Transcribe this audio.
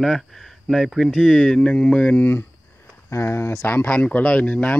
นะ ในพื้นที่ 13,000 กว่าไร่นี่น้ำ